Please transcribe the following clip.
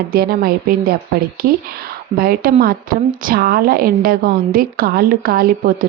మధ్యాహ్నం అయిపోయింది అప్పటికి. బయట మాత్రం చాలా ఎండగా ఉంది, కాళ్ళు కాలిపోతున్నాయి.